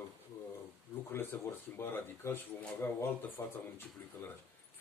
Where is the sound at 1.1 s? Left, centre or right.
Left.